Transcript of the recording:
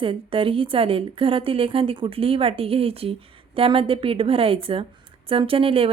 तरीही चालेल. घरातील एखादी कुठलीही वाटी घ्यायची, त्यामध्ये पीठ भरायचं, चमच्याने लेवल.